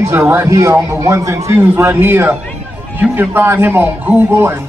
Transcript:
Right here on the ones and twos right here. You can find him on Google and